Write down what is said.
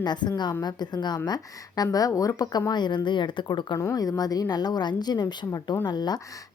நசுங்காமல் பிசுங்காமல் நம்ம ஒரு பக்கமாக இருந்து எடுத்து கொடுக்கணும். இது மாதிரி நல்லா ஒரு 5 நிமிஷம் மட்டும் நல்லா.